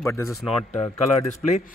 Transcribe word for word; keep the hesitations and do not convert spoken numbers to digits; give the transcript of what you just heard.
But this is not a color display.